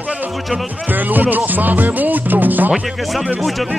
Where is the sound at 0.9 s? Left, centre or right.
Right.